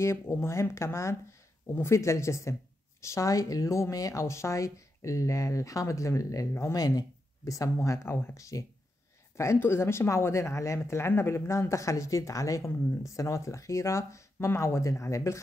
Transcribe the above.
ومهم كمان ومفيد للجسم. شاي اللومي أو شاي الحامض العماني بسموه هيك أو هيك شيء. فانتوا إذا مش معودين عليه، مثل عنا بلبنان دخل جديد عليهم السنوات الأخيرة، ما معودين عليه.